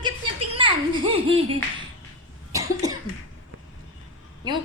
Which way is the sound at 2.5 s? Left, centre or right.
Centre.